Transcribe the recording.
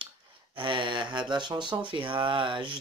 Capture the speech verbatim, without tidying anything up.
آه هاد la chanson فيها جوج.